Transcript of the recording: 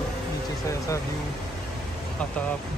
नीचे से ऐसा व्यू आता।